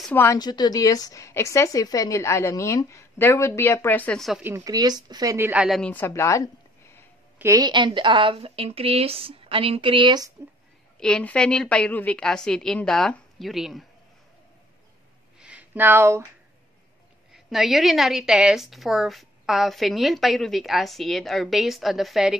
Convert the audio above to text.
One, due to this excessive phenylalanine, there would be a presence of increased phenylalanine sa blood. Okay, and an increase in phenylpyruvic acid in the urine. Now urinary test for phenylpyruvic acid are based on the ferric